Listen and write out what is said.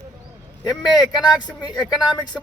MA economics.